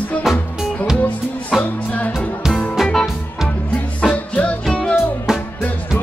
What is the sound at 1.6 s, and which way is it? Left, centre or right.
Music, left.